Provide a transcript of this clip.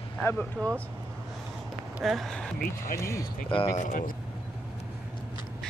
Airboat tours. Yeah. Me Chinese taking picture.